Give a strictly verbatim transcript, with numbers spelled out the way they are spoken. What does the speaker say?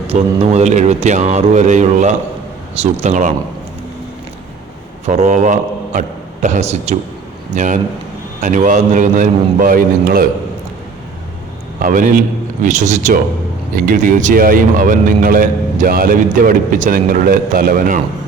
ഒന്ന് മുതൽ എഴുപത്തി ആറ് വരെയുള്ള സൂക്തങ്ങളാണ്. ഫറോവ അട്ടഹസിച്ചു, ഞാൻ അനുവാദം നൽകുന്നതിന് മുമ്പായി നിങ്ങൾ അവനിൽ വിശ്വസിച്ചോ? എങ്കിൽ തീർച്ചയായും അവൻ നിങ്ങളെ ജാലവിദ്യ പഠിപ്പിച്ച നിങ്ങളുടെ തലവനാണ്.